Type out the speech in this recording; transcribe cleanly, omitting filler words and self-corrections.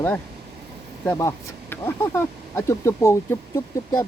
ไหม แซ่บบ่ อ่ะ จุ๊บจุ๊บปู จุ๊บจุ๊บจุ๊บแก้ม